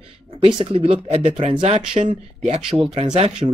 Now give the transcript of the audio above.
Basically, we looked at the transaction, the actual transaction.